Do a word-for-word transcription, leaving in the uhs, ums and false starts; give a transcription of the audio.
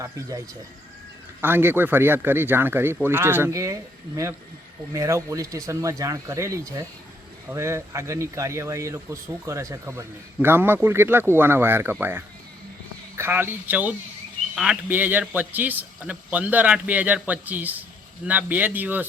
કાપી જાય છે. આ અંગે કોઈ ફરિયાદ કરી, જાણ કરી પોલીસ આ સ્ટેશન? અંગે મેં મહેરાવ પોલીસ સ્ટેશનમાં જાણ કરેલી છે. હવે આગળની કાર્યવાહી એ લોકો શું કરે છે ખબર નહીં. ગામમાં કુલ કેટલા કૂવાના વાયર કપાયા? ખાલી ચૌદ આઠ બે હજાર પચીસ અને પંદર આઠ બે હજાર પચીસના બે દિવસ.